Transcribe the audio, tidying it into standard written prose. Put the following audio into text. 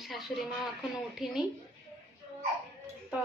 শাশুড়ি মা এখনও উঠিনি। তো।